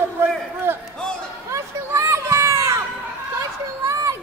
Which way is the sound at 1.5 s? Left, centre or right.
Right.